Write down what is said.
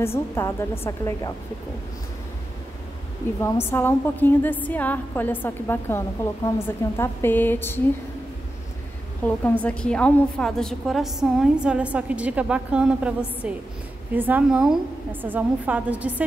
Resultado, olha só que legal que ficou. E vamos falar um pouquinho desse arco, olha só que bacana. Colocamos aqui um tapete, colocamos aqui almofadas de corações, olha só que dica bacana pra você. Fiz à mão essas almofadas de